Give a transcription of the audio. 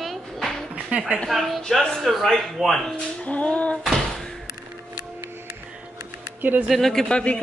I have just the right one. ¿Quieres ver lo que papi